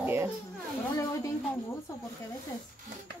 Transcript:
Bien. Pero le voy bien confuso porque a veces.